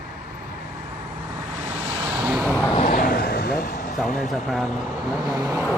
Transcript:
มีคำถามบอกว่าแล้วเสาในสะพานแล้วมัน